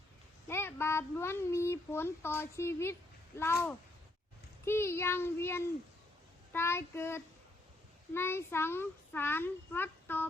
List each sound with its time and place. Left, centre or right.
0.4 s a child's voice: centre